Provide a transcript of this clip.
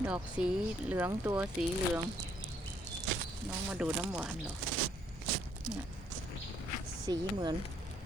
ดอกสีเหลืองตัวสีเหลือง น้องมาดูน้ำหวานเหรอ เนี่ย สีเหมือน